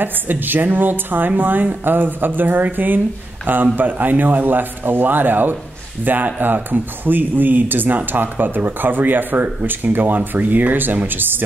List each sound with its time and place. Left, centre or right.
0.0 s speech: right